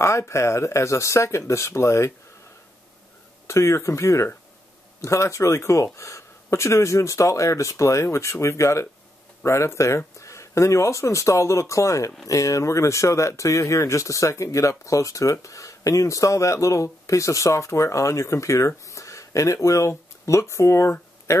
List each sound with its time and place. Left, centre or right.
0.0 s speech: left
3.4 s speech: left